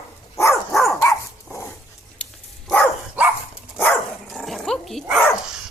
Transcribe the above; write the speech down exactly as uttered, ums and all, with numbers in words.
দেখো কি।